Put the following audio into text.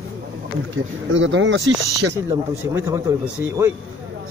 ꯑꯣꯀꯦ꯫ ꯑꯗꯨꯒ ꯇꯥꯃꯣ, ꯉꯁꯤ ꯁꯤ ꯂꯝ ꯇꯨ ꯁꯦꯡꯕꯒꯤ ꯊꯕꯛ ꯇꯧꯔꯤꯕꯁꯤ, ꯍꯣꯏ,